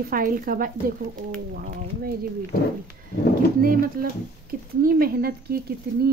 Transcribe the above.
File का देखो, ओ वाह, वेरी ब्यूटीफुल। कितने मतलब कितनी मेहनत की, कितनी।